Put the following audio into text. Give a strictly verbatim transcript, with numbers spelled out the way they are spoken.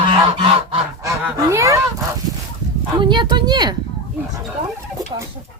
Ні? Ну ні, то ні. Іншу, да? Поки що.